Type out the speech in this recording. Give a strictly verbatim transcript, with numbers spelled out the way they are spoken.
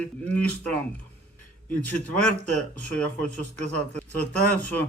ніж Трамп. І четверте, що я хочу сказати, це те, що